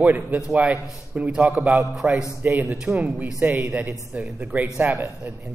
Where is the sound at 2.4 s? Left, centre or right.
Right.